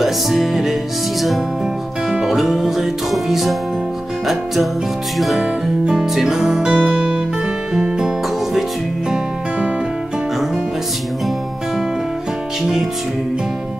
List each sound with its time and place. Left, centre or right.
0.0 s music: centre
2.2 s music: centre
5.2 s music: centre